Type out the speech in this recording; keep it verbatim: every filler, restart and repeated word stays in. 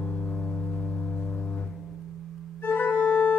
(no speech)